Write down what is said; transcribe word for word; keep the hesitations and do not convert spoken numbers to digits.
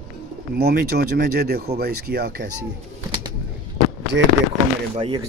मोमी चोंच में। ये देखो भाई, इसकी आँख कैसी है। ये देखो मेरे भाई, एक।